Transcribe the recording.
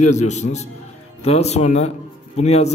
Yazıyorsunuz. Daha sonra bunu yazdıktan